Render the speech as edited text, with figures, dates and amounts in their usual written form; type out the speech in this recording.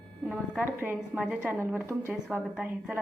नमस्कार फ्रेंड्स, माझ्या चॅनलवर तुमचे स्वागत आहे. चला.